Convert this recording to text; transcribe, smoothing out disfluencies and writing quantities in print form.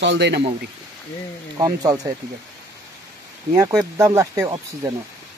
चल्दैन मौरी, कम चल्छ यतिखेर। यहाँको एकदम लास्टै अफ सिजन हो।